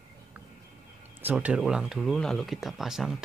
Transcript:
Solder ulang dulu, lalu kita pasang.